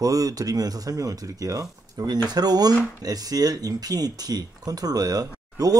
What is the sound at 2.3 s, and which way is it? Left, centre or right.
Speech, right.